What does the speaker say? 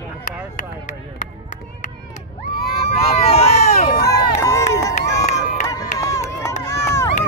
On the far side right here.